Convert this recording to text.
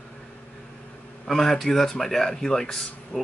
I might have to give that to my dad. He likes little